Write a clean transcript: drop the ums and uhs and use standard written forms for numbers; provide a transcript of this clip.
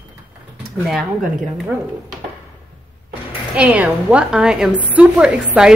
Now I'm gonna get on the road. And what I am super excited